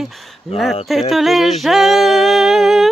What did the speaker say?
La tête légère.